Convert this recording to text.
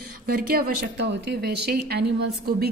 घर की आवश्यकता होती है, वैसे ही एनिमल्स को भी।